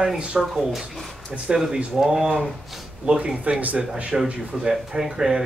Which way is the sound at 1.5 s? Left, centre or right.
Centre.